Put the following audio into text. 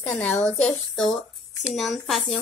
Canal. Hoje eu estou ensinando a fazer.